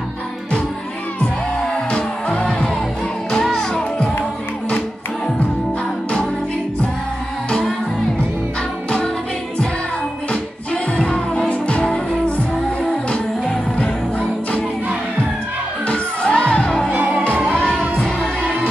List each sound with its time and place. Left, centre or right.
1.7 s music: left
3.3 s music: centre
10.7 s music: left
11.8 s music: left
13.7 s music: left
15.9 s music: left